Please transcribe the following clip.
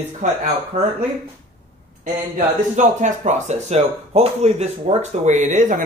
Cut out currently. And this is all test process, so hopefully this works the way it is. I'm